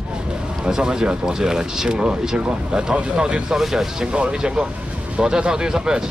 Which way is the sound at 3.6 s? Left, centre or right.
Centre.